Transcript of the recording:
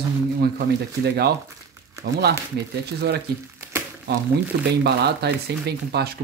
Um equipamento aqui legal. Vamos lá, meter a tesoura aqui. Ó, muito bem embalado, tá? Ele sempre vem com plástico.